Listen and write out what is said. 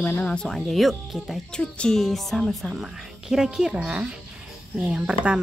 Gimana, langsung aja yuk kita cuci sama-sama. Kira-kira nih yang pertama.